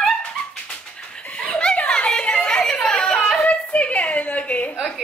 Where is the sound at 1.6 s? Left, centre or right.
Left.